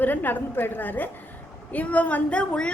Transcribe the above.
நடந்து போயிடுறாரு. இவன் வந்து உள்ள.